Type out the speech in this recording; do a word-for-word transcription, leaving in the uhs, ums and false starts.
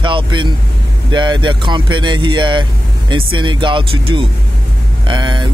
Helping the, the company here in Senegal to do. And.